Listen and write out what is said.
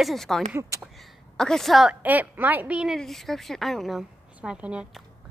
Isn't going. Okay, so it might be in the description. I don't know. It's my opinion.